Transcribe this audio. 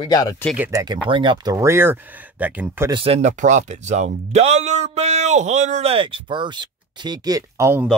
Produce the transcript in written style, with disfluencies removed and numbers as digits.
We got a ticket that can bring up the rear, that can put us in the profit zone. Dollar bill 100X. First ticket on the